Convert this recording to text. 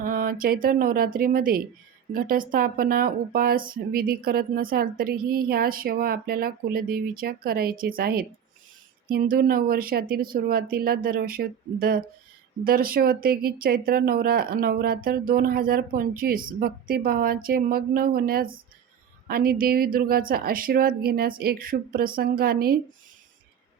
चैत्र नवरात्रीमध्ये घटस्थापना, उपास विधी करत नसाल तरीही ह्या सेवा आपल्याला कुलदेवीच्या करायचेच आहेत. हिंदू नववर्षातील सुरुवातीला दर्शवते की चैत्र नवरात्र 2025 भक्तिभावाचे मग्न होण्यास आणि देवी दुर्गाचा आशीर्वाद घेण्यास एक शुभ प्रसंग आणि.